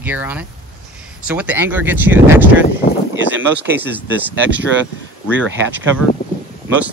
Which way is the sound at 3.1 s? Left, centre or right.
Centre.